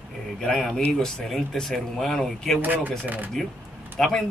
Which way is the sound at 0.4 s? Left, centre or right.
Centre.